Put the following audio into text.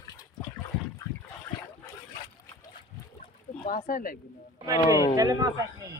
বাসায় লাগবে না।